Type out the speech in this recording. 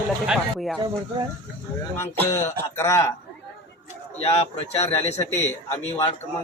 ते पाहूया. क्रमांक 11 या प्रचार रॅलीसाठी आम्ही वार्ड क्रमांक.